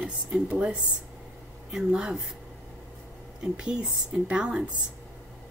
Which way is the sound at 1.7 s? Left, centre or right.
Centre.